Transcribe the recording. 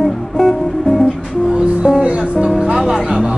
もう家康と川名は。